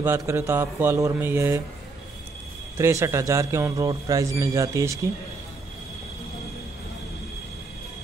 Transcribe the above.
बात करें तो आपको अलवर में यह 63,000 के on road price मिल जाती है इसकी।